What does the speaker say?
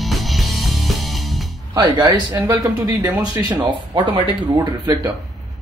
Hi guys, and welcome to the demonstration of automatic road reflector.